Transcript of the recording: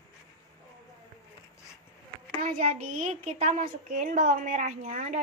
Nah, jadi kita masukin bawang merahnya.